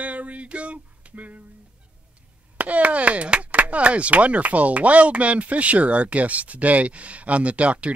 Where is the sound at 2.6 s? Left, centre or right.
Right.